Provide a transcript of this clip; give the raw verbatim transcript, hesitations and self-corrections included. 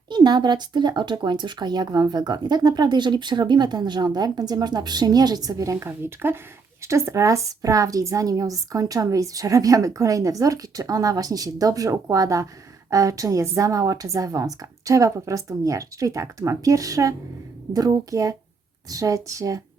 I nabrać tyle oczek łańcuszka, jak Wam wygodnie. Tak naprawdę, jeżeli przerobimy ten rządek, będzie można przymierzyć sobie rękawiczkę, jeszcze raz sprawdzić, zanim ją skończymy i przerabiamy kolejne wzorki, czy ona właśnie się dobrze układa, czy jest za mała, czy za wąska. Trzeba po prostu mierzyć. Czyli tak, tu mam pierwsze, drugie, trzecie,